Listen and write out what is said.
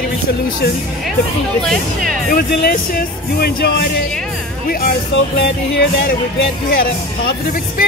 Solutions. It was delicious. It was delicious. You enjoyed it? Yeah. We are so glad to hear that, and we're glad you had a positive experience.